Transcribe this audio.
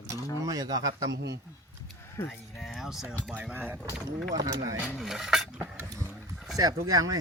มาอีกแล้วครับตำหุง มาอีกแล้วเสิร์ฟบ่อยมาก โอ้อาหารหลายแซ่บทุกอย่างเลย